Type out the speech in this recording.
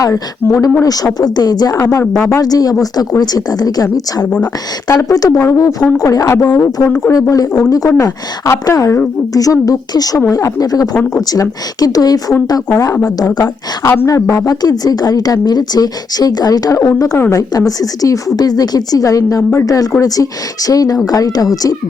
আর মনে মনে শপথ দেয় যে আমার বাবার যেই অবস্থা করেছে তাদেরকে আমি ছাড়বো না। তারপরে তো বড়বাবু ফোন করে, আর বড়বাবু ফোন করে বলে, অগ্নিকন্যা, আপনার ভীষণ দুঃখের সময় আপনাকে ফোন করছিলাম, কিন্তু এই ফোনটা করা আমার দরকার। আপনার বাবাকে যে গাড়িটা মেরেছে সেই গাড়িটার অন্য কারণ নয়, আমরা সিসিটিভি ফুটেজ দেখেছি, গাড়ির নাম্বার ডায়াল করেছি, সেই না গাড়িটা হচ্ছে।